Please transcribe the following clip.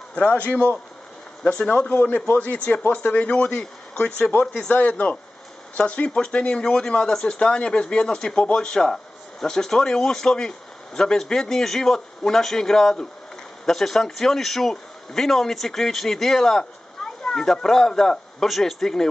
Tražimo da se na odgovorne pozicije postave ljudi koji će se boriti zajedno sa svim poštenim ljudima da se stanje bezbjednosti poboljša, da se stvore uslovi za bezbjedniji život u našem gradu, da se sankcionišu vinovnici krivičnih djela i da pravda brže stigne.